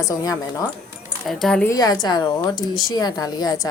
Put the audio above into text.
စုံရမယ်နော်။အဲဒါလေးရကြတော့ဒီရှေ့ကဒါလေးကကြ